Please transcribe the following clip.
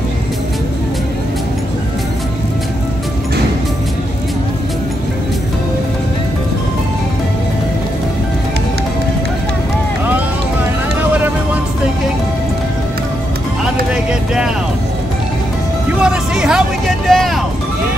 All right, I know what everyone's thinking. How do they get down? You want to see how we get down?